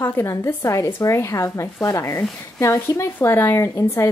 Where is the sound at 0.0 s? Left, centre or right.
Left.